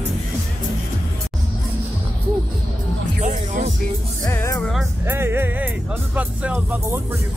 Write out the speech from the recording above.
Hey, there we are. Hey, hey, hey. I was just about to say I was about to look for you.